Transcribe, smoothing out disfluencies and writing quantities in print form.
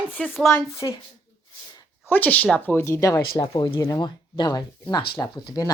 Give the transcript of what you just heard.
Сланці, сланці. Хочеш шляпу одіть? Давай шляпу одінемо. Давай, на шляпу тобі, на.